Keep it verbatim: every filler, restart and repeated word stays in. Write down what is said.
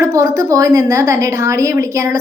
പുറത്തു പോയി നിന്ന് തന്റെ ഡാഡിയെ വിളിക്കാനുള്ള.